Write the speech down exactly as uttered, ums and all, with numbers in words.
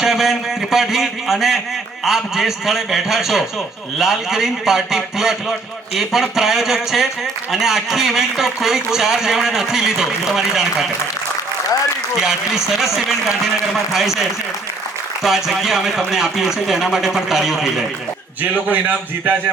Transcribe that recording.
બેન ત્રિપાઠી અને આપ જે સ્થળે બેઠા છો લાલ green party plot, એ પણ પ્રાયોજક છે અને આખી ઇવેન્ટનો કોઈ ચાર્જ એમણે નથી લીધો. એ તમારી જાણ ખાતર કે આટલી સરસ ઇવેન્ટ ગાંધીનગરમાં થાય છે તો આ જગ્યા અમે તમને આપીએ છીએ, તો એના માટે પણ તાળીઓ થઈ જાય. જે લોકો ઇનામ જીત્યા છે.